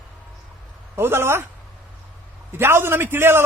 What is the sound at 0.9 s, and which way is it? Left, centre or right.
Speech, right.